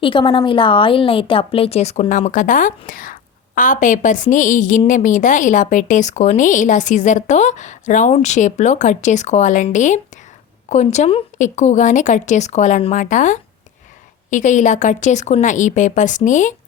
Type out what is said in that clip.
ఇక మనం ఇలా ఆయిల్ని అయితే అప్లై చేసుకున్నాము కదా, ఆ పేపర్స్ని ఈ గిన్నె మీద ఇలా పెట్టేసుకొని ఇలా సిజర్తో రౌండ్ షేప్లో కట్ చేసుకోవాలండి. కొంచెం ఎక్కువగానే కట్ చేసుకోవాలన్నమాట. ఇక ఇలా కట్ చేసుకున్న ఈ పేపర్స్ని